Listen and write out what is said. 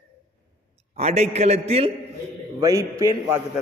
அடைக்கலத்தில் வைப்பேன் வாக்கு.